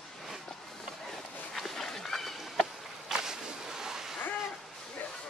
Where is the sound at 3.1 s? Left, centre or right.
Centre.